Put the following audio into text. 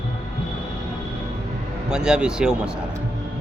Punjabi સેવ મસાલા.